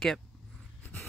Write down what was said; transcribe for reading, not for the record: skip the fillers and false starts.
Skip.